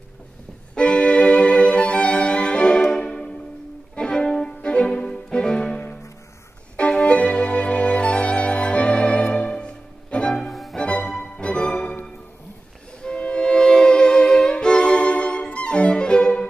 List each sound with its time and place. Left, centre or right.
0.7 s music: left
6.8 s music: left
10.5 s music: centre
10.8 s music: centre
13.0 s music: centre